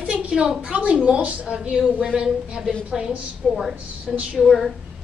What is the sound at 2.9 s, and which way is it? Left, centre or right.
A woman's voice, centre.